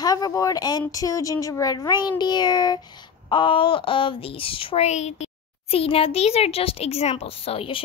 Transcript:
Hoverboard and 2 gingerbread reindeer. All of these traits. See, now these are just examples, so you should.